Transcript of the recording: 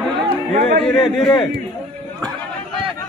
धीरे धीरे धीरे।